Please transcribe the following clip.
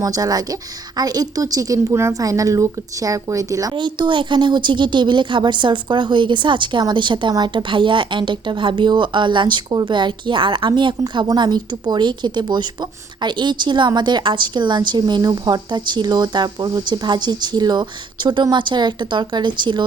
মজা লাগে। আর এই তো চিকেন ভুনার final look share করে দিলাম। এই তো এখানে হচ্ছে গিয়ে টেবিলে খাবার সার্ভ করা হয়ে গেছে। আজকে আমাদের সাথে আমার একটা ভাইয়া অ্যান্ড একটা ভাবিও লাঞ্চ করবে আর কি। আর আমি এখন খাবো না, আমি একটু পরেই খেতে বসবো। আর এই ছিল আমাদের আজকের লাঞ্চের মেনু। ভর্তা ছিল, তারপর হচ্ছে ভাজি ছিল, ছোট মাছের একটা তরকারি ছিল।